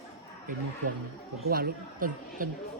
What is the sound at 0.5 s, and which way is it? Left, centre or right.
Speech, right.